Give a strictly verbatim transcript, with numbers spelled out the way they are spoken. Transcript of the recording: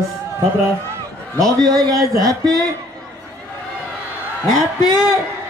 खतरा। लभ you है guys, happy happy.